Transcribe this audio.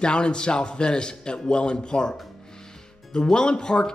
Down in South Venice at Wellen Park. The Wellen Park